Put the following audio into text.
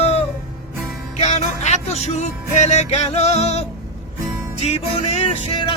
কেন এত সুখ ফেলে গেল জীবনের সেরা।